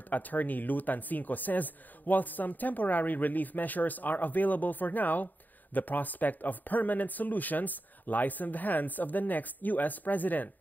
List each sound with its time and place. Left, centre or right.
0.1 s speech: left